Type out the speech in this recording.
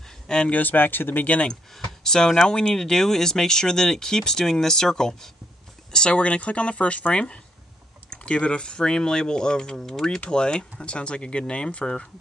And goes back to the beginning. So now what we need to do is make sure that it keeps doing this circle. So we're going to click on the first frame, give it a frame label of replay. That sounds like a good name for